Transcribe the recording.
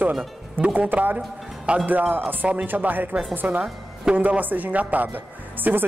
Do contrário, somente a da ré que vai funcionar quando ela seja engatada. Se você